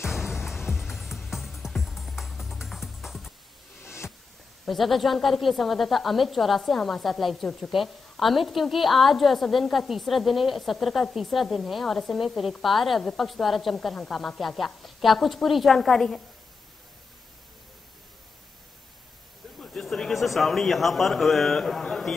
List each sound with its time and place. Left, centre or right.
0.1 s music: centre
3.8 s a sound: left
4.6 s a woman's voice: centre
19.6 s a man's voice: centre